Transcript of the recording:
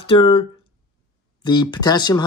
After the potassium